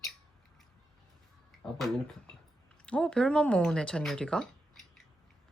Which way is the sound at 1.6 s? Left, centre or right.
Centre.